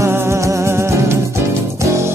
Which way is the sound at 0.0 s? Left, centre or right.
Right.